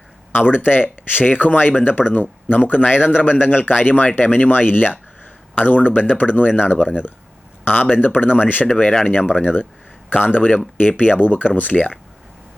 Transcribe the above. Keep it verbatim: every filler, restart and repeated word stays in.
അവിടുത്തെ ഷേഖുമായി ബന്ധപ്പെടുന്നു, നമുക്ക് നയതന്ത്ര ബന്ധങ്ങൾ കാര്യമായിട്ട് യമനുമായി ഇല്ല, അതുകൊണ്ട് ബന്ധപ്പെടുന്നു എന്നാണ് പറഞ്ഞത്. ആ ബന്ധപ്പെടുന്ന മനുഷ്യന്റെ പേരാണ് ഞാൻ പറഞ്ഞത്, കാന്തപുരം എ പി അബൂബക്കർ മുസ്ലിയാർ.